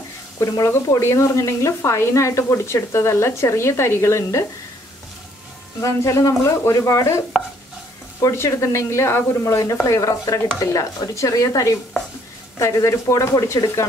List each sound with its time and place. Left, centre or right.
0.4 s speech: left
5.8 s speech: left
8.2 s speech: left